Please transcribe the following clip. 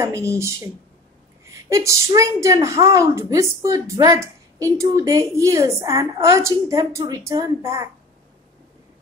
Determination. It shrieked and howled, whispered dread into their ears and urging them to return back.